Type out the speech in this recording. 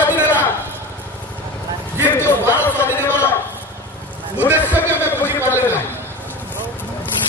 ସ୍ୱାଧୀନ ହେଲା, କିନ୍ତୁ ଭାରତ ସ୍ୱାଧୀନ ହେବାର ଉଦ୍ଦେଶ୍ୟ ବି ଆମେ ବୁଝିପାରିଲେ ନାହିଁ।